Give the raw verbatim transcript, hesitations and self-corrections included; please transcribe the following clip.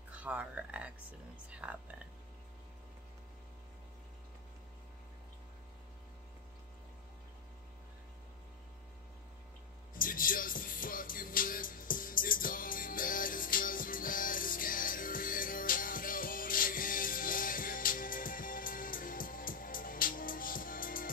Car accidents happen. You're just a fucking blip. It only matters cause we're matter scattering around the whole nigga is blacker.